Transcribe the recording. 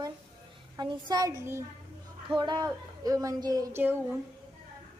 आणि सॅडली थोडा म्हणजे जेवून.